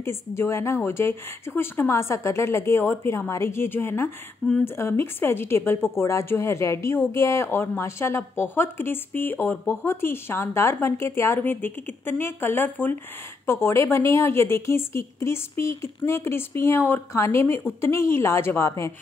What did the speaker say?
जो है ना हो जाए, खुशनुमा सा कलर लगे। और फिर हमारे ये जो है ना मिक्स वेजिटेबल पकौड़ा जो है रेडी हो गया है और माशाल्लाह बहुत क्रिस्पी और बहुत ही शानदार बन के तैयार हुए। देखिए कितने कलरफुल पकौड़े बने हैं और ये देखिए इसकी क्रिस्पी कितने क्रिस्पी हैं और खाने में उतने ही लाजवाब हैं।